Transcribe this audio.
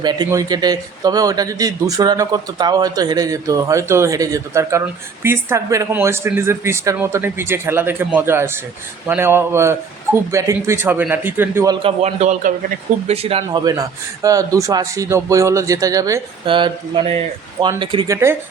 Batting উইকেটে। তবে ওইটা যদি 200 রানও করতো, তাও হয়তো হেরে যেত, হয়তো হেরে যেত। তার কারণ পিচ থাকবে এরকম ওয়েস্ট ইন্ডিজের পিচটার মতনই পিচে খেলা দেখে মজা আসে। মানে খুব ব্যাটিং পিচ হবে না। T20 World Cup, one day World Cup, এখানে খুব বেশি রান হবে না। 280-90 হলে জেতা যাবে, মানে ওয়ান ডে ক্রিকেটে।